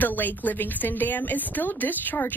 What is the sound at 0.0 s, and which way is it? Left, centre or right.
A woman's voice, left.